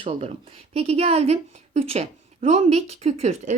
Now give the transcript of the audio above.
olurum. Peki geldim 3'e. Rombik kükürt.